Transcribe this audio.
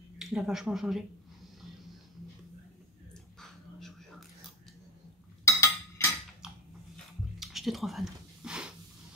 Il a vachement changé. Je vous jure. J'étais trop fan.